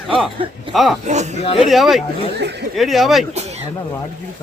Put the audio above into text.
750, 750.